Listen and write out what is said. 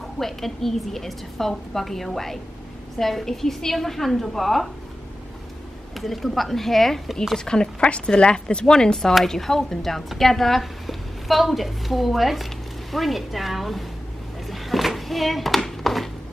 Quick and easy it is to fold the buggy away. So if you see on the handlebar, there's a little button here that you just kind of press to the left. There's one inside, you hold them down together, fold it forward, bring it down. There's a handle here.